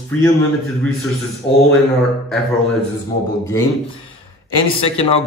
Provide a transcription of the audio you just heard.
Free unlimited resources all in our FR Legends mobile game. Any second now,